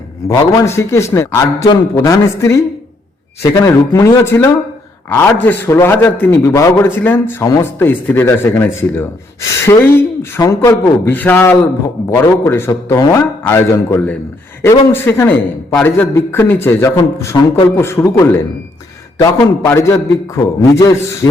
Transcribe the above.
ভগবান শ্রীকৃষ্ণের 8 জন প্রধান স্ত্রী, সেখানে রুক্মিণীও ছিল, আর যে 16,000 তিনি বিবাহ করেছিলেন সমস্ত স্ত্রীরা সেখানে ছিল। সেই সংকল্প বিশাল বড় করে সত্যভামা আয়োজন করলেন এবং সেখানে পারিজাত বৃক্ষের নিচে যখন সংকল্প শুরু করলেন, তখন পারিজাত বৃক্ষ নিজের